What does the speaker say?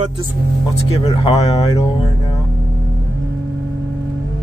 But just let's give it high idle right now.